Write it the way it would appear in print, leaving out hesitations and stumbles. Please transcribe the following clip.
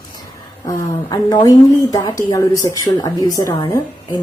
Unknowingly that ഇയാളൊരു sexual abuser ആണ്.